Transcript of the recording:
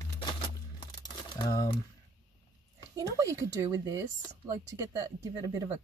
You know what you could do with this? Like to get that, give it a bit of a